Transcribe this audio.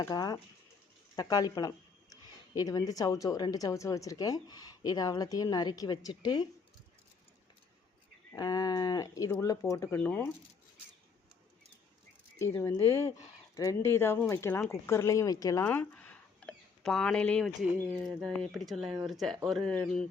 மிளகா, தக்காளி பழம், இது வந்து சவுச்சோ, 2 சவுச்சோ வச்சுருக்கேன். இதை அவ்வளோத்தையும் நறுக்கி வச்சுட்டு இது உள்ளே போட்டுக்கணும். இது வந்து 2 இதாகவும் வைக்கலாம், குக்கர்லேயும் வைக்கலாம், பானையிலையும் வச்சு. இதை எப்படி சொல்ல, ஒரு.